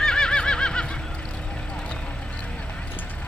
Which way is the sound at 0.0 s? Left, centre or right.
Centre.